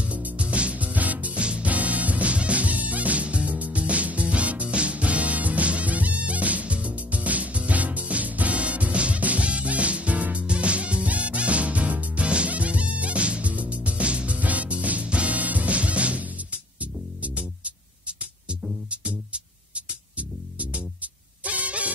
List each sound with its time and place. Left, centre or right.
0.1 s music: right
18.9 s music: right